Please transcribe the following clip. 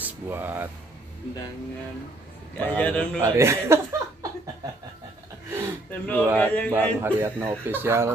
Buat Undangan Bang Buat Bang Haryatno Official.